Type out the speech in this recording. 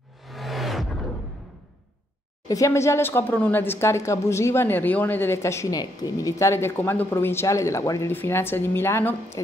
Le Fiamme Gialle scoprono una discarica abusiva nel rione delle Cascinette. I militari del Comando Provinciale della Guardia di Finanza di Milano e